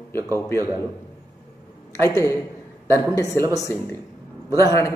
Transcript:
యొక్క ఉపయోగాలు. అయితే దానికి ఉండే సిలబస్ ఏంటి? ఉదాహరణకి.